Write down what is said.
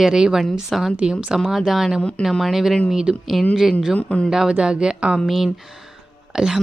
இறைவனின் சாந்தியும் சமாதானமும் நம் அனைவரின் மீதும் என்றென்றும் உண்டாவதாக. ஆமீன்.